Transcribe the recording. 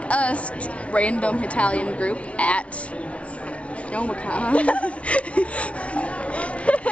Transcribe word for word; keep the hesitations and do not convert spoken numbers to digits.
A random Italian group at Youmacon.